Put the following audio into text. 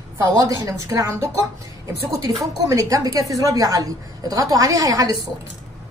فواضح ان المشكلة عندكم. امسكوا تليفونكم من الجنب كده في زرار بيعلي، اضغطوا عليه هيعلي الصوت.